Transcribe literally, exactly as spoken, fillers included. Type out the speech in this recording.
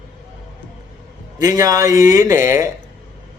ပညာရေးနဲ့။